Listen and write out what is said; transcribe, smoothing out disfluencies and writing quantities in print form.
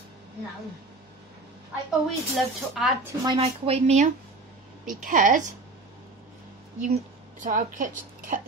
No. I always love to add to my microwave meal because so I'll cut.